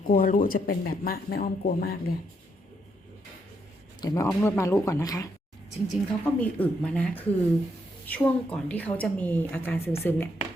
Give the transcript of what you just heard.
กลัวลุจะเป็นแบบมะแม่อ้อมกลัวมากเลย เดี๋ยวแม่อ้อมนวดมาลุก่อนนะคะ จริงๆเขาก็มีอึมานะ คือช่วงก่อนที่เขาจะมีอาการซึมๆเนี่ย